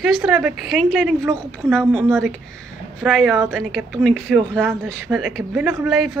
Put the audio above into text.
Gisteren heb ik geen kledingvlog opgenomen omdat ik vrij had en ik heb toch niet veel gedaan. Dus ik ben lekker binnen gebleven.